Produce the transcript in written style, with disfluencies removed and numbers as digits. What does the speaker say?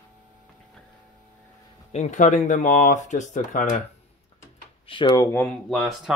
And cutting them off just to kind of show one last time.